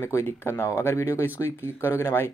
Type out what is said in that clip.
में कोई दिक्कत ना हो। अगर वीडियो को इसको क्लिक करोगे ना भाई।